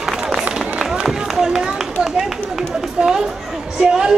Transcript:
Χρόνια πολλά από το δεύτερο δημοτικό σε όλους.